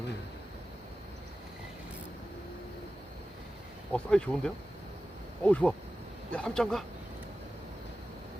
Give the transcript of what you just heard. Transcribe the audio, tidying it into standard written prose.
사이즈 좋은데요? 어우, 좋아. 야, 3자인가?